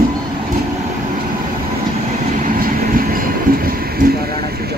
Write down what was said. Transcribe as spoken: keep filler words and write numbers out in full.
Varanasi.